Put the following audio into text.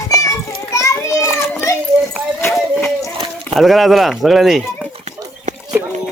आता करा, चला सगळ्यांनी.